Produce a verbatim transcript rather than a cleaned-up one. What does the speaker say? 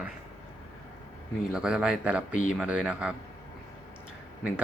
นี่เราก็จะไล่แต่ละปีมาเลยนะครับ